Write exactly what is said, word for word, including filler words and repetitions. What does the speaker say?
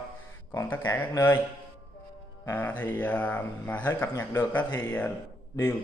Còn tất cả các nơi à, thì à, mà Thới cập nhật được á, thì đều.